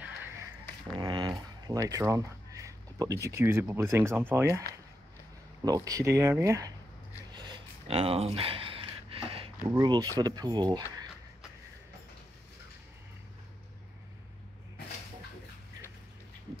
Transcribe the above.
Later on, to put the jacuzzi bubbly things on for you. Little kiddie area. And rules for the pool.